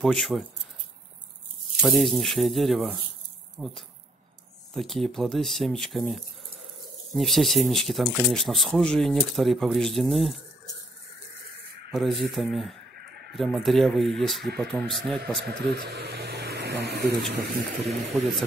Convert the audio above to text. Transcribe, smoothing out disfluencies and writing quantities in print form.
Почвы. Полезнейшее дерево. Вот такие плоды с семечками. Не все семечки там, конечно, всхожие, некоторые повреждены паразитами. Прямо дырявые, если потом снять, посмотреть, там в дырочках некоторые находятся.